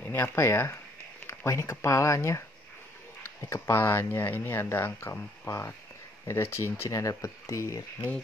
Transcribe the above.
Ini apa ya? Wah, ini kepalanya. Ini kepalanya, ini ada angka 4. Ini ada cincin, ada petir. Ini